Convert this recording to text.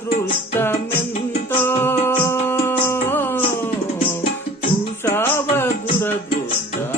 అదృష్టమెంతో, చూశావ దురదృష్టమెంతో.